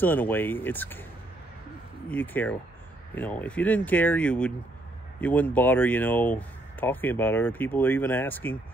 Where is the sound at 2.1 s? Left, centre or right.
Centre.